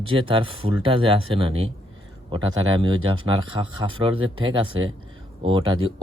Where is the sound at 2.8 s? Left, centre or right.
Centre.